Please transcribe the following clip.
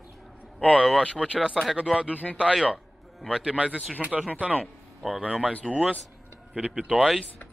Ó, eu acho que vou tirar essa regra do juntar aí, ó. Não vai ter mais esse junta-junta, não. Ó, ganhou mais duas. Felipe Toys.